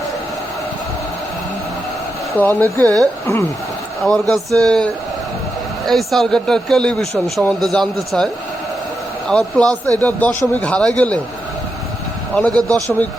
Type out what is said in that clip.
তো অনেকে আমার কাছে এই সার্কিটটার ক্যালিব্রেশন সম্বন্ধে জানতে চায়। আবার প্লাস এটার দশমিক হারাই গেলে অনেকে দশমিক।